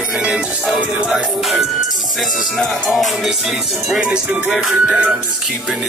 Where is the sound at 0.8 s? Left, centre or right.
Centre.